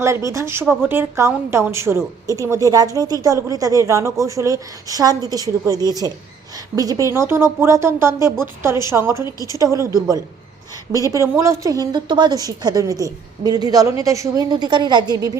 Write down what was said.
বাংলার বিধানসভা ভোটের কাউন্টডাউন শুরু। ইতিমধ্যে রাজনৈতিক দলগুলি তাদের রণকৌশলে শান দিতে শুরু করে দিয়েছে। বিজেপির নতুন ও পুরাতন দ্বন্দ্বে বুথ স্তরের সংগঠন কিছুটা হলেও দুর্বল। বিজেপির মূল অস্ত্র হিন্দুত্ববাদ ও শিক্ষা দুর্নীতি। বিরোধী দলনেতা শুভেন্দু অধিকারী রাজ্যের বিভিন্ন